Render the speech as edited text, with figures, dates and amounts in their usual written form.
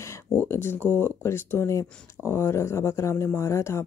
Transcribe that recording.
वो जिनको फरिश्तों ने और सहाबा कराम ने मारा था।